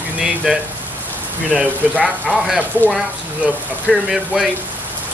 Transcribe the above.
You need that, you know, because I'll have 4 ounces of a pyramid weight.